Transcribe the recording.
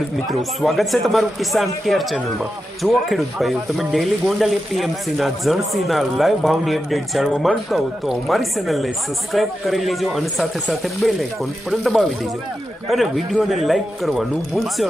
મિત્રો, સ્વાગત છે તમારું કિસાન કેર ચેનલમાં. જુઓ ખેડૂત ભાઈઓ, તમે ડેલી ગોંડલ એપીએમસીના જણસીના લાઈવ ભાવની અપડેટ જાણવા માંગતા હો તો અમારી ચેનલને સબસ્ક્રાઇબ કરી લેજો અને સાથે સાથે બેલ આઇકોન પણ દબાવી દેજો અને વિડીયોને લાઈક કરવાનું ભૂલશો.